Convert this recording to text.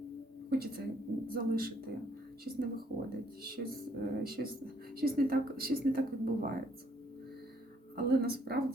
Хочеться залишити, щось не виходить, щось не так відбувається. Але насправді.